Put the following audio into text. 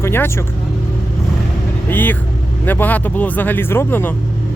Конячок. Їх небагато було взагалі зроблено.